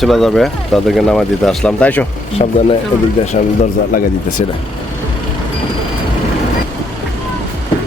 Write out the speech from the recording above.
চলে যাবে, তাদেরকে নামা দিতে আসলাম। তাই সাবধানে এদিক দিয়ে আমি দরজা লাগিয়ে দিতেছি এটা।